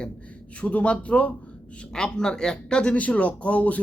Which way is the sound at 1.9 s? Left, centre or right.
Centre.